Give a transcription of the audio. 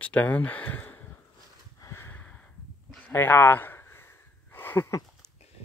It's done. Say hi.